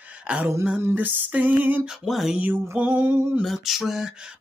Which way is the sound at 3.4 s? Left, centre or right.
Centre.